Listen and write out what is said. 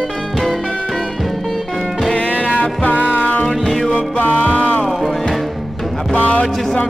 And I found you a ballin'. I bought you some.